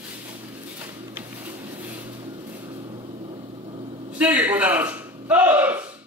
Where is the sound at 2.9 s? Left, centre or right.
Centre.